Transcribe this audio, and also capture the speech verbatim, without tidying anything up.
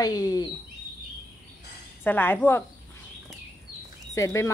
ย สลายพวก เศษใบไม้